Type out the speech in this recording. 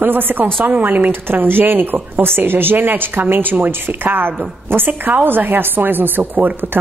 Quando você consome um alimento transgênico, ou seja, geneticamente modificado, você causa reações no seu corpo também.